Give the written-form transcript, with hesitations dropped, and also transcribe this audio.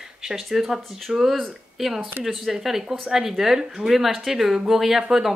J'ai acheté 2-3 petites choses et ensuite je suis allée faire les courses à Lidl. Je voulais m'acheter le GorillaPod en